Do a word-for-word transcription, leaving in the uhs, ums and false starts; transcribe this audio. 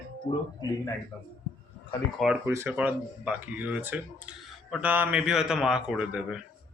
পুরো ক্লিন একদম, খালি ঘর পরিষ্কার করা বাকি রয়েছে, ওটা মেবি হয়তো মা করে দেবে।